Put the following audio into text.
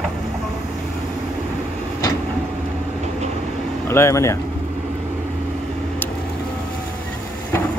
เอาเลยมาเนี่ย